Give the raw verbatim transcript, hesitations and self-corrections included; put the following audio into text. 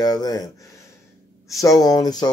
And so on and so